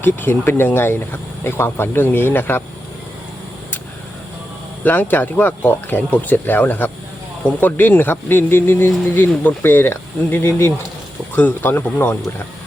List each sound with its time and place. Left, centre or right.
0.0 s speech: left
4.8 s speech: left